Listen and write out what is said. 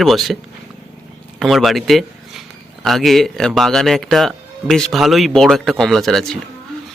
বসে। আমার বাড়িতে আগে বাগানে একটা বেশ ভালোই বড় একটা কমলা চারা ছিল।